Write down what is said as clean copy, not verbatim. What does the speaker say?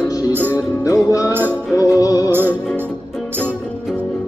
She didn't know what for.